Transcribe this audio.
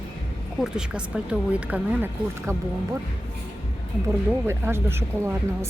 Курточка з пальтової тканини, куртка бомбер, бордовий аж до шоколадного.